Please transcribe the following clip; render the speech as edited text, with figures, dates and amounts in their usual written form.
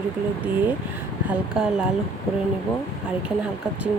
দিয়ে হালকা লাল করে নেব। আর এখানে হালকা।